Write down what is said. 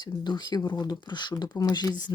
Духів роду, прошу, допоможіть.